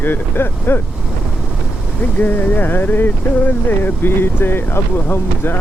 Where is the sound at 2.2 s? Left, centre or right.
Left.